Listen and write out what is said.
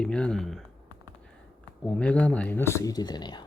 면 오메가 마이너스 1이 되네요.